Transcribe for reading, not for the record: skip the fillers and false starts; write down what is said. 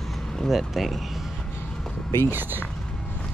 Look at that thing. Beast.